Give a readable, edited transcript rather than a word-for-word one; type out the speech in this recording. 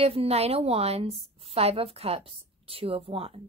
We have Nine of Wands, Five of Cups, Two of Wands.